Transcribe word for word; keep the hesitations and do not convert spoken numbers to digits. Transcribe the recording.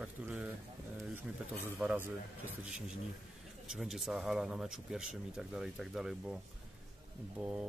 Który już mnie pytał ze dwa razy przez te dziesięć dni, czy będzie cała hala na meczu pierwszym i tak dalej, i tak dalej, bo, bo